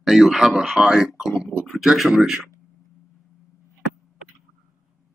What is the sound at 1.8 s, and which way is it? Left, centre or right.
Speech, centre.